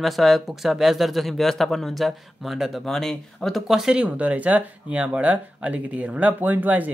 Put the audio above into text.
सहयोग पुग्छ, ब्याजदर जोखिम व्यवस्थापन हुन्छ भनेर त भने। अब त्यो कसरी हुँदो रहेछ यहाँबाट अलिकति हेरौँ ल, पोइन्ट वाइज।